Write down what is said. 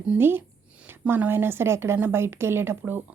మనమైనా సరే ఎక్కడైనా బయటికి వెళ్ళేటప్పుడు.